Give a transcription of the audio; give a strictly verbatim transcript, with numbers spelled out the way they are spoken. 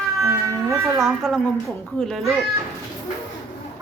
โอ้เขาร้องกระงมขมขื่นเลยลูก